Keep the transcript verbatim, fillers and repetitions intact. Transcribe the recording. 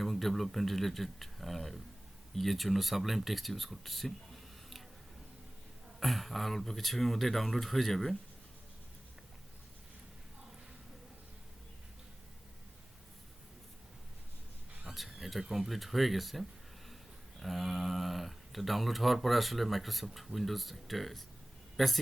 এবং development related ইয়ের জন্য Sublime text use করতেছি। আর অল্প কিছুক্ষণের মধ্যে ডাউনলোড হয়ে যাবে। আচ্ছা, এটা কমপ্লিট হয়ে গেছে। এটা ডাউনলোড হওয়ার পরে আসলে মাইক্রোসফট উইন্ডোজ একটা।